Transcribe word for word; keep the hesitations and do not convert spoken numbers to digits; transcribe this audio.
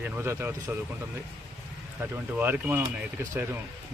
ఎనిమిదో తరగతి చదువుకుంటుంది. అటువంటి వారికి మనం నైతిక స్థైర్యం.